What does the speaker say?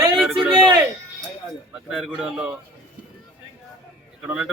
మక్కినారిగూడెంలో ఇక్కడ ఉన్నటువంటి.